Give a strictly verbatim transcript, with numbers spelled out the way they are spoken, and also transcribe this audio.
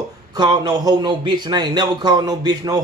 Called no hoe no bitch, and I ain't never called no bitch no.